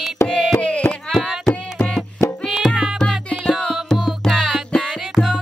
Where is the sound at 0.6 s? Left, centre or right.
Left.